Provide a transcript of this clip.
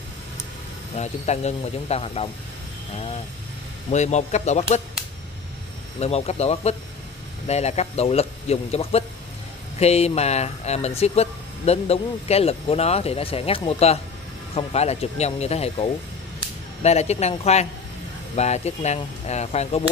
Rồi chúng ta ngưng mà chúng ta hoạt động. 11 cấp độ bắt vít. 11 cấp độ bắt vít. Đây là cấp độ lực dùng cho bắt vít. Khi mà mình siết vít đến đúng cái lực của nó thì nó sẽ ngắt motor, không phải là trượt nhông như thế hệ cũ. Đây là chức năng khoan và chức năng khoan có búa.